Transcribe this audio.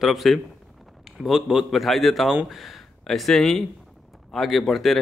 तरफ से बहुत बहुत बधाई देता हूँ। ऐसे ही आगे बढ़ते रहें।